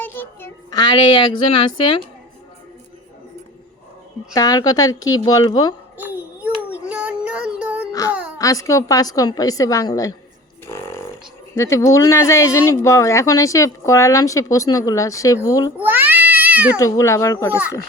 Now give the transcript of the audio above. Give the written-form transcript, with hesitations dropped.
আর এই একজন আছে, তার কথা আর কি বলবো, আজকেও পাস কম পাইছে বাংলায়, যাতে ভুল না যায় এই জন্য এখন এসে করালাম সে প্রশ্নগুলো, সে ভুল দুটো ভুল আবার করেছে।